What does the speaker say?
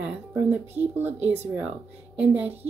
From the people of Israel, and that he